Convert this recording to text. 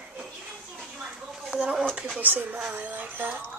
Because I don't want people seeing my eye like that.